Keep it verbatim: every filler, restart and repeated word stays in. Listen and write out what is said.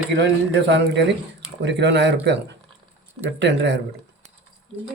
കിലോന്റെ സാധനം കിട്ടിയാൽ ഒരു കിലോന് ആയിരം റുപ്യയാണ്. എട്ട് രണ്ടര ആയിരം റുപ്യ കിട്ടും.